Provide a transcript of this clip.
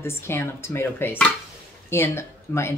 This can of tomato paste in my.